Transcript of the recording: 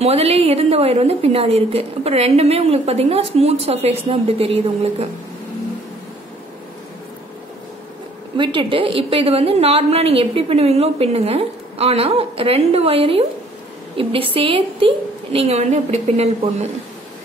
முதல்ல இருந்த ஒயர் வந்து பின்னாடி இருக்குது. அப்புறம் ரெண்டுமே உங்களுக்கு பார்த்தீங்கன்னா ஸ்மூத் சர்ஃபேஸ் தான் அப்படி தெரியுது உங்களுக்கு. விட்டுட்டு இப்போ இது வந்து நார்மலாக நீங்கள் எப்படி பின்னுவீங்களோ பின்னுங்க. ஆனால் ரெண்டு ஒயரையும் இப்படி சேர்த்து நீங்கள் வந்து இப்படி பின்னல் போடணும்.